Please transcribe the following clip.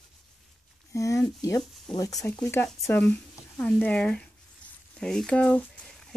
And yep, looks like we got some on there. There you go.